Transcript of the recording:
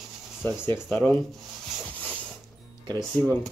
Со всех сторон. Красиво.